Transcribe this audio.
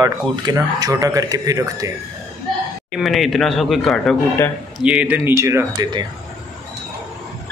काट कूट के ना छोटा करके फिर रखते हैं। मैंने इतना सा कोई काटा कूटा है, ये इधर नीचे रख देते हैं।